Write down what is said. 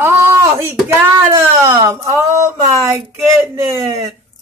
Oh, he got him. Oh, my goodness.